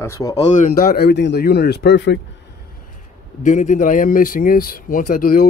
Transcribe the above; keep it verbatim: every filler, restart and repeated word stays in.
As well. Other than that, everything in the unit is perfect. The only thing that I am missing is, once I do the